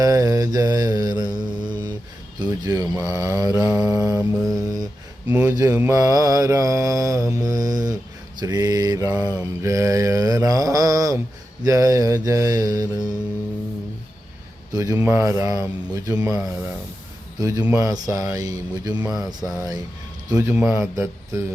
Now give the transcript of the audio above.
Jay Ram. તુજમાં Ram, મુજમાં Ram, Shri Ram Jay Ram Jay Jay Ram. તુજમાં Ram, મુજમાં Ram, તુજમાં Sai, મુજમાં Sai, તુજમાં Dutt.